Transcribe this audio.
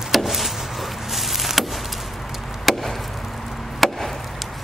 (no speech)